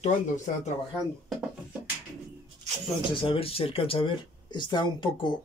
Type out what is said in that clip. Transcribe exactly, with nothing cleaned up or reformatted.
Actuando, está trabajando. Entonces, a ver si se alcanza a ver, está un poco.